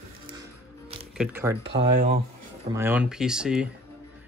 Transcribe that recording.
Good card pile for my own PC.